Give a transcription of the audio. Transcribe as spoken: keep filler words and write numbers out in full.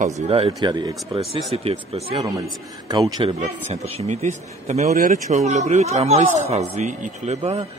ხაზი რა, ერთი არის ექსპრესი, City Express-ია, რომელიც გაუჩერებლად ცენტრში მიდის და მეორე არის ჩვეულებრივი ტრამვაის ხაზი ითვლება.